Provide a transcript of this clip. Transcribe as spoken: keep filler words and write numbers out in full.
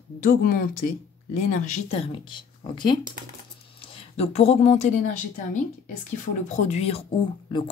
D'augmenter l'énergie thermique. Ok? Donc pour augmenter l'énergie thermique, est-ce qu'il faut le produire ou le